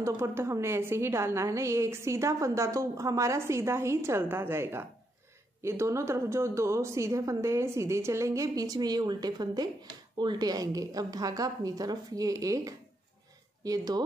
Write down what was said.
फंदों पर तो हमने ऐसे ही डालना है ना, ये एक सीधा फंदा तो हमारा सीधा ही चलता जाएगा। ये दोनों तरफ जो दो सीधे फंदे हैं सीधे चलेंगे, बीच में ये उल्टे फंदे उल्टे आएंगे। अब धागा अपनी तरफ, ये एक, ये दो।